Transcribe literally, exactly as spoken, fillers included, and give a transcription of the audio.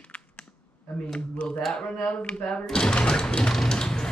I mean, will that run out of the battery?